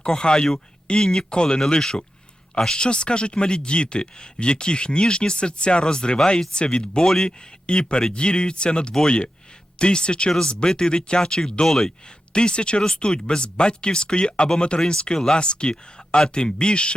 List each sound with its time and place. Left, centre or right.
0.0 s speech: centre
7.3 s speech: left
12.3 s speech: left